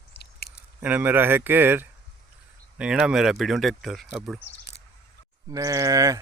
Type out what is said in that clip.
એને મેરા હે કેર ને એના મેરા પીડ્યું ટ્રેક્ટર આપણું. ને.